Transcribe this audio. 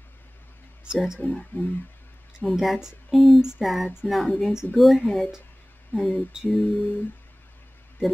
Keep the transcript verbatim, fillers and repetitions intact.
And that ends that. Now I'm going to go ahead and do the